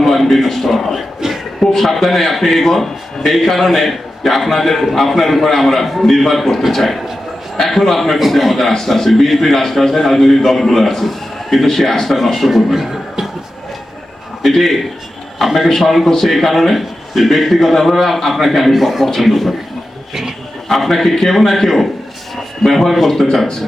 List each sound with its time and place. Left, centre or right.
0.0 s a man's voice: centre
0.9 s a sound: centre
1.7 s a man's voice: centre
12.5 s speech: centre
14.4 s a man's voice: centre
20.7 s a man's voice: centre
22.6 s a man's voice: centre